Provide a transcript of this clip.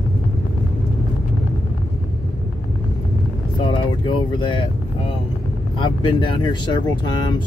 I thought I would go over that. I've been down here several times.